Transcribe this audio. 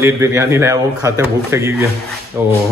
Plate biryani लाया, वो खाते भूख लगी हुई है। तो।